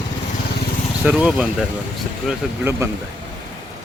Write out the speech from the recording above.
सर्व बंद आहे बघा, सगळं सगळं बंद आहे.